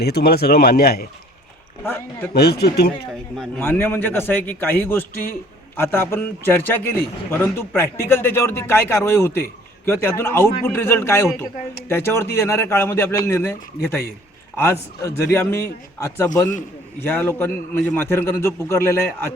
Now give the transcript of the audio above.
हे तुम्हाला सगळं मान्य आहे? म्हणजे तुम्ही मान्य म्हणजे कसं आहे की काही गोष्टी आता आपण चर्चा केली, परंतु प्रॅक्टिकल त्याच्यावरती काय कारवाई होते किंवा त्यातून आउटपुट रिझल्ट काय होतो, त्याच्यावरती येणाऱ्या काळामध्ये आपल्याला निर्णय घेता येईल. आज जरी आम्ही आजचा बंद ह्या म्हणजे माथेरानकरांनी जो पुकारलेला आहे.